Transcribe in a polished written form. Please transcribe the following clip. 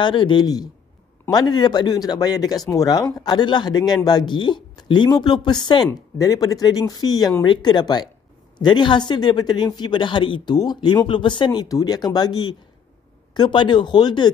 Daily. Mana dia dapat duit untuk nak bayar dekat semua orang adalah dengan bagi 50% daripada trading fee yang mereka dapat. Jadi hasil daripada trading fee pada hari itu, 50% itu dia akan bagi kepada holder.